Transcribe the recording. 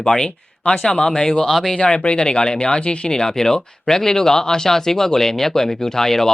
ပါတယ်။အာရှမှာမန်ယူကိုအားပေးကြတဲ့ပရိသတ်တွေကလည်းအများကြီးရှိနေတာဖြစ်လို့ Ratcliffe တို့ကအာရှဈေးကွက်ကိုလည်းမျက်ကွယ်မပြုထားရတော့ပါ။